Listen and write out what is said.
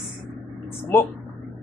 Smoke.